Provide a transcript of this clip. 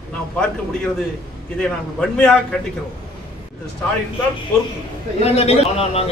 நாம் பார்க்க முடிகிறது. இதை நாங்கள் வன்மையாக கண்டிக்கிறோம். திரு ஸ்டாலின் தான் பொறுப்பு. ஆனால் நாங்கள்.